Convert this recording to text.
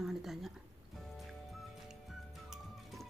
Jangan ditanya.